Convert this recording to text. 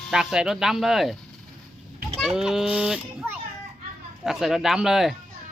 ตักใส่รถดำเลย เออ ตักใส่รถดำเลย